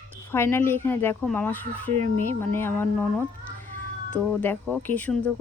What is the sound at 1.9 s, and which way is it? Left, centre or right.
Speech, right.